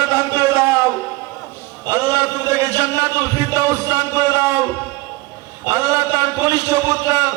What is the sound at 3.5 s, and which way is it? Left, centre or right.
A man's voice, right.